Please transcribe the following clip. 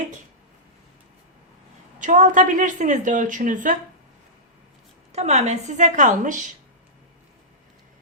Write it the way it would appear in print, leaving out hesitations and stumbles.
Çoğaltabilirsiniz de ölçünüzü. Tamamen size kalmış.